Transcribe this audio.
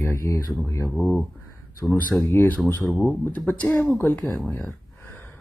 ये, सोनू भैया वो, सोनू सर ये, सोनू सर वो। मतलब बच्चे हैं वो, कल के आए हुए हैं यार।